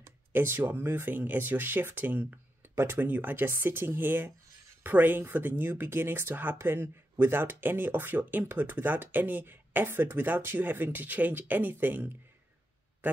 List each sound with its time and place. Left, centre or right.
0.3 s speech: right